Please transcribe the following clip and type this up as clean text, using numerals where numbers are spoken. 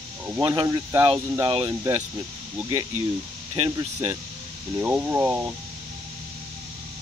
A $100,000 investment will get you 10% in the overall.